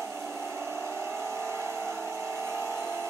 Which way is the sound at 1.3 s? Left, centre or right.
Right.